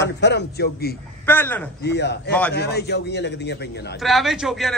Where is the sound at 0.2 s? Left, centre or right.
Left.